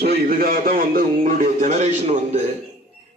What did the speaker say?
So இதுக்காக தான் வந்து உங்களுடைய ஜெனரேஷன் வந்து.